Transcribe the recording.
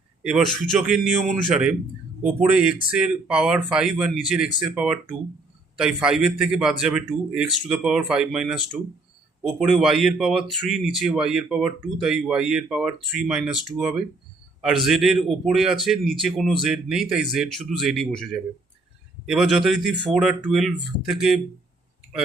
এবার সূচকের নিয়ম অনুসারে ওপরে এক্সের পাওয়ার 5 আর নিচের এক্সের পাওয়ার 2, তাই ফাইভের থেকে বাদ যাবে 2, x to the power 5 minus 2। ওপরে ওয়াই এর পাওয়ার 3, নিচে ওয়াই এর পাওয়ার 2, তাই ওয়াই এর পাওয়ার 3 মাইনাস 2 হবে। আর জেড এর ওপরে আছে, নিচে কোনো জেড নেই, তাই জেড শুধু জেডই বসে যাবে। এবার যথারীতি 4 আর 12 থেকে।